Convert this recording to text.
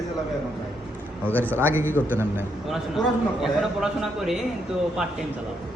চালাবে এখন ভাই। ও, গাড়ি চালা। আগে কি করতেন আপনি? পড়াশোনা। পড়াশোনা করে। এখনো পড়াশোনা করি, কিন্তু পার্ট টাইম চালাবো।